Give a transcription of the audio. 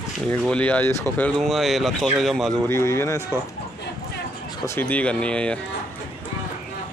ये गोली आज इसको फिर दूंगा। ये लत्तों से जो माजूरी हुई है ना, इसको सीधी करनी है ये।